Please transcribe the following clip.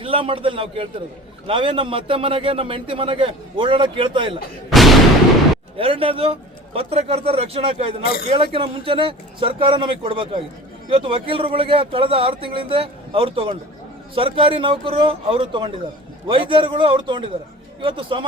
ಜಿಲ್ಲಾ ಮಟ್ಟದಲ್ಲಿ ನಾವು ಕೇಳ್ತಿರೋದು. ನಾವೇ ನಮ್ಮ ಅತ್ತೆ ಮನೆಗೆ, ನಮ್ಮ ಹೆಂಡತಿ ಮನೆಗೆ ಓಡಾಡಕ್ಕೆ ಕೇಳ್ತಾ ಇಲ್ಲ. ಎರಡನೇದು ಪತ್ರಕರ್ತರ ರಕ್ಷಣಾ ಕಾಯ್ದೆ. ನಾವು ಕೇಳಕ್ಕಿಂತ ಮುಂಚೆನೆ ಸರ್ಕಾರ ನಮಗೆ ಕೊಡಬೇಕಾಗಿತ್ತು. ಇವತ್ತು ವಕೀಲರುಗಳಿಗೆ ಕಳೆದ 6 ತಿಂಗಳಿಂದ ಅವ್ರು ತಗೊಂಡ್ರು, ಸರ್ಕಾರಿ ನೌಕರರು ಅವರು ತಗೊಂಡಿದ್ದಾರೆ, ವೈದ್ಯರುಗಳು ಅವ್ರು ತಗೊಂಡಿದ್ದಾರೆ. ಇವತ್ತು.